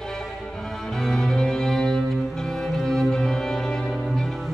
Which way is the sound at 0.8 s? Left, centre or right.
Centre.